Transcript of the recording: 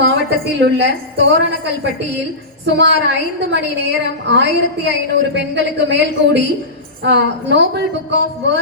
மாவட்டத்தில் உள்ள தோரணக்கல்பட்டியில் சுமார் 5 மணி நேரம் 1500 பெண்களுக்கு மேல் கூடி Nobel book of